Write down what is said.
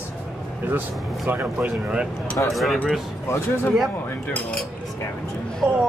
Is this? It's not gonna poison me, right? You ready, Bruce? Yep. Vultures are more into scavenging.